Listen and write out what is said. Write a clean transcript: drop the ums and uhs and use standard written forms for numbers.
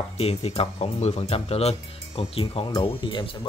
Tiền thì cọc khoảng 10% trở lên, còn chuyển khoản đủ thì em sẽ bớt.